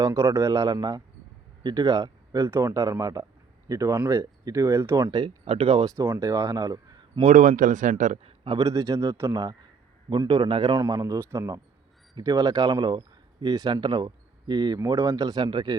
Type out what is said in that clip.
వంక రోడ్డు వెళ్ళాలన్నా ఇటుగా వెళ్తూ ఉంటారన్నమాట. ఇటు వన్ వే ఇటు వెళ్తూ ఉంటాయి, అటుగా వస్తూ ఉంటాయి వాహనాలు. మూడు వంతెనల సెంటర్ అభివృద్ధి చెందుతున్న గుంటూరు నగరం మనం చూస్తున్నాం. ఇటీవల కాలంలో ఈ సెంటరు, ఈ మూడు వంతెనల సెంటర్కి.